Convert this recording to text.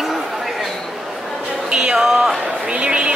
Pio really, really.